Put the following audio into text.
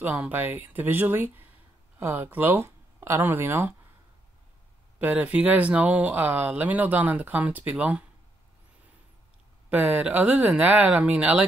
by individually, glow. I don't really know. But if you guys know, let me know down in the comments below. But other than that, I mean, I like